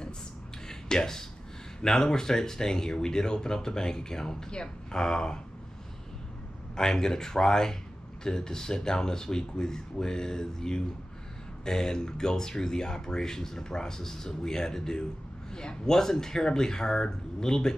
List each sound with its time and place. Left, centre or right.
0.7 s a sound: centre
1.8 s speech: centre
6.7 s speech: centre